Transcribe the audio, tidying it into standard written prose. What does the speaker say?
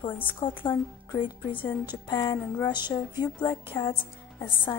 In Scotland, Great Britain, Japan and Russia view black cats as signs.